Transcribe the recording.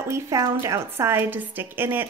We found outside to stick in it.